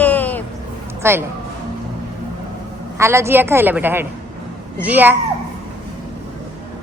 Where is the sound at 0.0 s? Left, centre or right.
Centre.